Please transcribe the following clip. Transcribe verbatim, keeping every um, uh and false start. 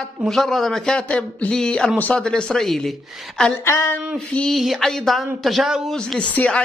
مجرد مكاتب للموساد الإسرائيلي. الآن فيه أيضا تجاوز لل C.